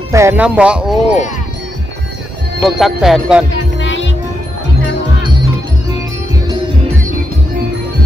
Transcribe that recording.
แตนนำบ่ โอ้ เบิ่งตั๊กแตนก่อน